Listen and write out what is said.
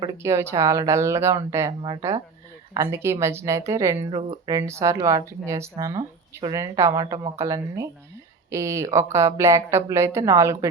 అప్పటికి అవి చాలా డల్గా ఉంటాయన్నమాట. అందుకే ఈ మధ్యన అయితే రెండు సార్లు వాటరింగ్ చేస్తున్నాను. చూడండి, టమాటా మొక్కలన్నీ ఈ ఒక బ్లాక్ టబ్లో అయితే 4.